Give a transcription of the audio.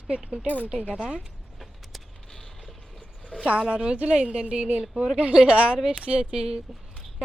పెట్టుకుంటే ఉంటాయి కదా. చాలా రోజులైందండి నేను కూరగాయలు హార్వెస్ట్ చేసి.